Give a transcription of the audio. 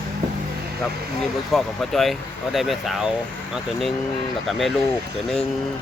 ครับ นี่เบิ่งคอกของพ่อจ้อย เขาได้แม่สาวมาตัวหนึ่ง แล้วก็แม่ลูกตัวหนึ่ง